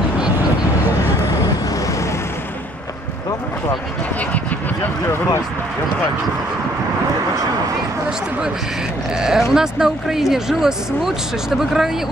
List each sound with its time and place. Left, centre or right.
1.7 s vehicle: left
9.1 s speech: centre